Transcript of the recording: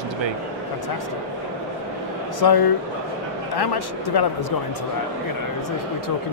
To be. Fantastic. So, how much development has gone into that? You know, is this, we're talking